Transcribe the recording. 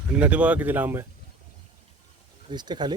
आणि नदी बघा किती लांब आहे, दिसते खाली.